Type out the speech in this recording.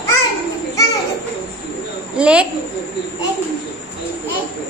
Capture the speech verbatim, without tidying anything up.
Leg.